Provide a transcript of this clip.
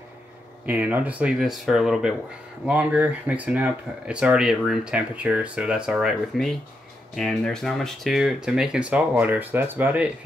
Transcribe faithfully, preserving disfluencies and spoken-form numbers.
And I'll just leave this for a little bit longer, mixing up. It's already at room temperature, so that's all right with me. And there's not much to, to making salt water, so that's about it.